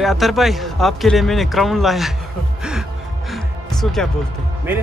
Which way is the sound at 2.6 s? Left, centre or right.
Centre.